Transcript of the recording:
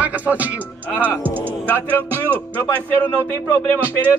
Sozinho. Ah, tá tranquilo, meu parceiro, não tem problema. Pelo